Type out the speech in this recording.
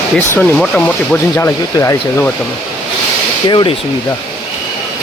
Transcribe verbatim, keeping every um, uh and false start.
વિશ્વની મોટા મોટી ભોજનશાળા કયું તો હાલ છે. જુઓ તમે, કેવડી સુવિધા.